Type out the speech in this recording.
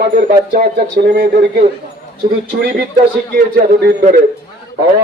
আমাদের বাচ্চা বাচ্চা ছেলে মেয়েদেরকে শুধু চুরি বিদ্যা শিখিয়েছে এতদিন ধরে।